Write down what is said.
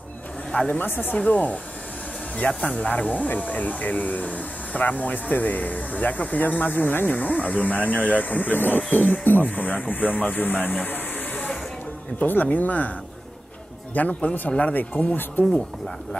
Además ha sido ya tan largo el tramo este de, pues ya creo que ya es más de un año, ¿no? Más de un año, ya cumplimos, más de un año. Entonces la misma, ya no podemos hablar de cómo estuvo la